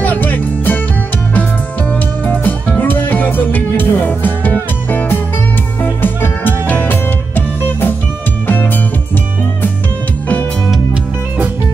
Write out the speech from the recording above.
Greg. Greg on the lead guitar.